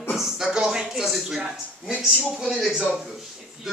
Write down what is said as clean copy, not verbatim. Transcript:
D'accord? Ça c'est le truc. Mais si vous prenez l'exemple de